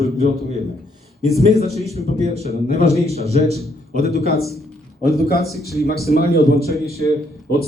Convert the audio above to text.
Gratulujemy. Więc my zaczęliśmy po pierwsze, no, najważniejsza rzecz, od edukacji. Od edukacji, czyli maksymalnie odłączenie się od